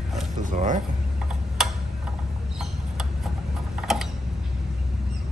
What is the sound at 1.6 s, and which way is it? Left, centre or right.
Tick-tock, centre.